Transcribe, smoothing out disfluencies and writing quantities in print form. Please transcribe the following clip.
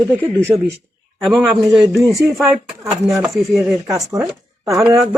থেকে 220। এবং আপনি যদি 2 ইঞ্চি পাইপ আপনার পিপিআর এর কাজ করেন তাহলে লাগবে।